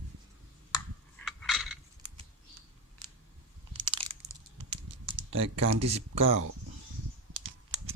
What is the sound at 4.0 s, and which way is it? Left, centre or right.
Crushing, right.